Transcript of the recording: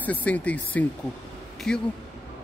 65 kg.